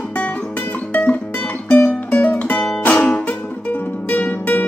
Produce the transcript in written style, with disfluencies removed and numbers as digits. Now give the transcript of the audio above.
(no speech)